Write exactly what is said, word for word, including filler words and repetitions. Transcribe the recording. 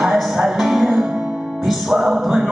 A esa línea visual.